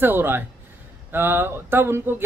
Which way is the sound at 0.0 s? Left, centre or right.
Right.